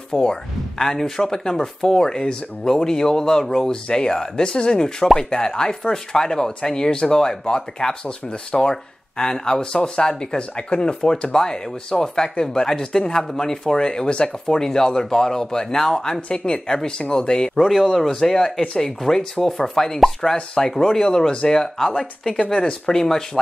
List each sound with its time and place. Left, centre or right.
0.1 s speech: centre
17.9 s speech: centre
21.7 s speech: centre